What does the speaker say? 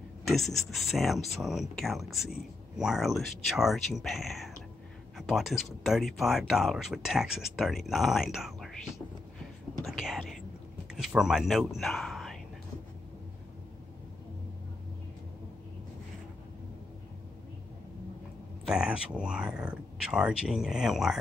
This is the Samsung Galaxy wireless charging pad. I bought this for $35 with taxes $39. Look at it. It's for my Note 9. Fast wire charging and wire.